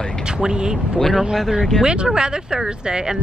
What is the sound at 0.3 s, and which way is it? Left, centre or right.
Speech, right.